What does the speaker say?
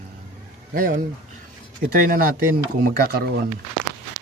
Ngayon, itry na natin kung magkakaroon.